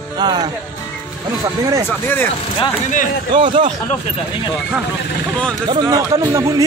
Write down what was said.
Kan hung sak ding a nih. Sak ding a nih. To, to. Kan umna hmun hi.